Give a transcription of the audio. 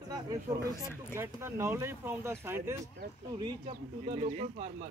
The information, to get the knowledge from the scientists to reach up to the local farmer.